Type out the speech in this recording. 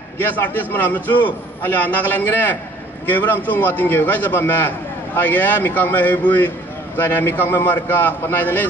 Guest artist me ramme chu, alia Nagaland gene, keube ram chu ngua tinggeu gai ze bamme, aige mikangme Heubui, zaine mikangme Marka, penai ne lei.